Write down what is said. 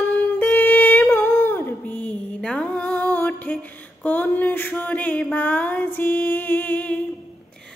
মোর বীণা ওঠে কোন সুরে বাজি।